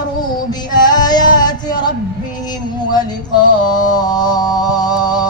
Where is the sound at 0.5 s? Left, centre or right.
Centre.